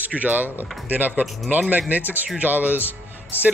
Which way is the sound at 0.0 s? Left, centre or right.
Right.